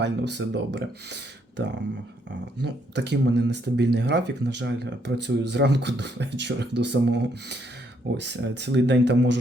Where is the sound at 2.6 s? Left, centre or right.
Right.